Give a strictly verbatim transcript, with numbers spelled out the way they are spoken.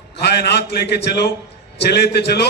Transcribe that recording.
కాయనాత్ లేకే చలో, చలేతే చలో.